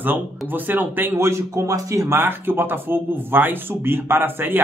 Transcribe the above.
Você não tem hoje como afirmar que o Botafogo vai subir para a Série A.